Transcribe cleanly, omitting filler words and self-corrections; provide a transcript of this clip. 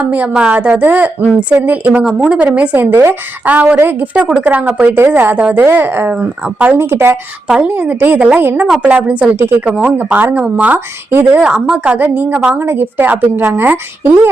அதாவது செந்தில் இவங்க 3 பேருமே சேர்ந்து ஒரு கிஃப்டை கொடுக்குறாங்க போயிட்டு. அதாவது பழனி கிட்ட. பழனி வந்துட்டு இதெல்லாம் என்ன மாப்பிள்ள அப்படின்னு சொல்லிட்டு கேட்கவும், இங்க பாருங்க அம்மா, இது அம்மாக்காக நீங்க வாங்கின கிஃப்ட் அப்படின்றாங்க. இல்லையே.